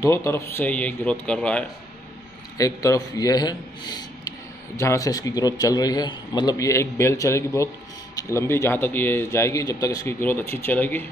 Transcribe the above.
दो तरफ से ये ग्रोथ कर रहा है। एक तरफ ये है जहाँ से इसकी ग्रोथ चल रही है, मतलब ये एक बेल चलेगी बहुत लंबी, जहाँ तक ये जाएगी, जब तक इसकी ग्रोथ अच्छी चलेगी।